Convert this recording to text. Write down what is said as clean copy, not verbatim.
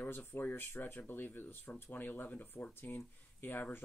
There was a 4-year stretch, I believe it was from 2011 to 14. He averaged